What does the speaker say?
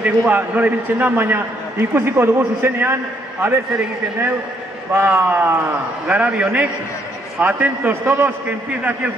Dugu ba, nola ibiltzen dan, baina ikusiko dugu zuzenean, a ber zer egiten du, ba, garabi honek. Atentos todos, que empieza aquí el.